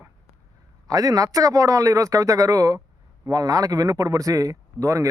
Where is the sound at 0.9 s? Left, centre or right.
Right.